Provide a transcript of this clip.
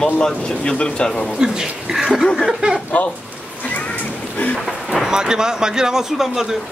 Vallahi yıldırım çarpar. Al. Makinama su damladı.